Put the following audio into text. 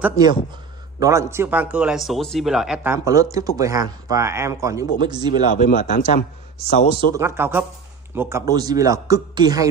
Rất nhiều. Đó là những chiếc vang cơ lai số JBL S8 Plus tiếp tục về hàng, và em còn những bộ mic JBL VM800 6 số tự ngắt cao cấp, một cặp đôi JBL cực kỳ hay.